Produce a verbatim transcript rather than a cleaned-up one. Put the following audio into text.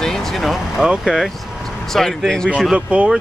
Scenes, you know. Okay. Anything Exciting things on. we should look forward